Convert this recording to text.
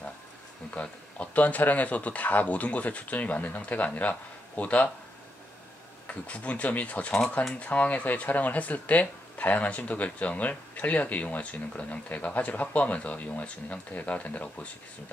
그러니까 어떠한 촬영에서도 다 모든 곳에 초점이 맞는 형태가 아니라 보다 그 구분점이 더 정확한 상황에서의 촬영을 했을 때 다양한 심도 결정을 편리하게 이용할 수 있는 그런 형태가 화질을 확보하면서 이용할 수 있는 형태가 된다고 볼 수 있겠습니다.